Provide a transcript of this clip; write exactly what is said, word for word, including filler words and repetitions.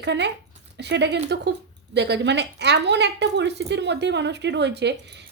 এখানে সেটা কিন্তু খুব দেখা যাচ্ছে, মানে এমন একটা পরিস্থিতির মধ্যেই মানুষটি রয়েছে।